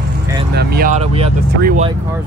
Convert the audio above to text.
And the Miata. We have the three white cars.